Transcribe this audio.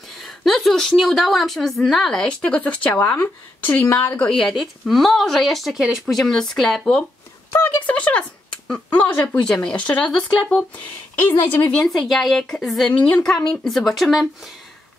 No cóż, nie udało nam się znaleźć tego, co chciałam, czyli Margo i Edith. Może jeszcze kiedyś pójdziemy do sklepu. Tak, jak sobie jeszcze raz. Może pójdziemy jeszcze raz do sklepu i znajdziemy więcej jajek z minionkami. Zobaczymy.